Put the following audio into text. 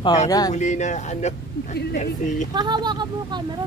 Oh, yan. Muli na ano. Garcia. Hahawakan mo yung camera.